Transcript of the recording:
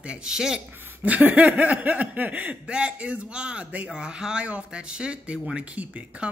That shit. That is why they are high off that shit. They want to keep it coming.